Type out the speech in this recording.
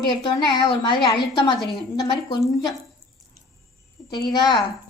எடுத்தோடனே ஒரு மாதிரி அழுத்தமாக தெரியும். இந்த மாதிரி கொஞ்சம் தெரியுதா?